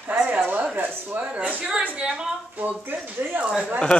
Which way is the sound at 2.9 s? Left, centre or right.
Right.